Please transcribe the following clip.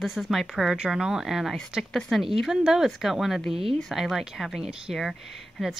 This is my prayer journal, and I stick this in even though it's got one of these. I like having it here, and it's